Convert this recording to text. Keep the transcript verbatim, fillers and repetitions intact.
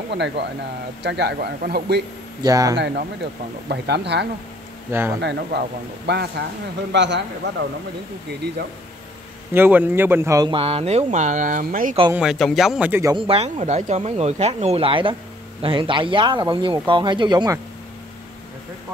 Con này gọi là trang trại gọi là con hậu bị. Dạ. Con này nó mới được khoảng độ bảy tám tháng thôi. Dạ. Con này nó vào khoảng độ ba tháng, hơn ba tháng thì bắt đầu nó mới đến chu kỳ đi giống. Như bình như bình thường mà nếu mà mấy con mà trồng giống mà chú Dũng bán mà để cho mấy người khác nuôi lại đó, là hiện tại giá là bao nhiêu một con hả chú Dũng à?